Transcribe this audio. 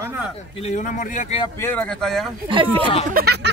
Y le dio una mordida a aquella piedra que está allá.